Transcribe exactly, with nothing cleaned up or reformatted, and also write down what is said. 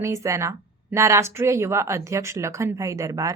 સેના ના રાષ્ટ્રીય યુવા અધ્યક્ષ લખનભાઈ દરબાર.